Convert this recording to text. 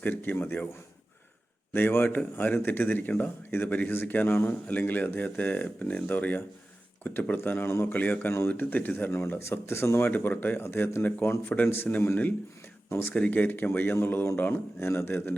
നമസ്കരിക്കുകയും മതിയാവും. ദയവായിട്ട് ആരും തെറ്റിദ്ധരിക്കേണ്ട. ഇത് പരിഹസിക്കാനാണ് അല്ലെങ്കിൽ അദ്ദേഹത്തെ പിന്നെ എന്താ പറയുക കുറ്റപ്പെടുത്താനാണെന്നോ കളിയാക്കാനോ എന്നിട്ട് തെറ്റിദ്ധാരണ വേണ്ട. സത്യസന്ധമായിട്ട് പറയട്ടെ, അദ്ദേഹത്തിന്റെ കോൺഫിഡൻസിന് മുന്നിൽ നമസ്കരിക്കാതിരിക്കാൻ വയ്യ എന്നുള്ളത് കൊണ്ടാണ് ഞാൻ അദ്ദേഹത്തിന്റെ.